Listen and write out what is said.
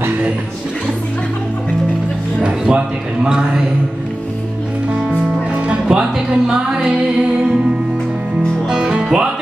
Dar poate că în mare, poate că în mare, poate.